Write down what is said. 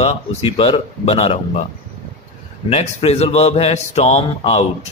उसी पर बना रहूंगा। Next phrasal verb है स्टॉर्म आउट।